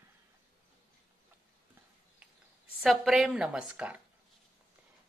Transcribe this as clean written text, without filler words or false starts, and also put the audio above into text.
सप्रेम नमस्कार.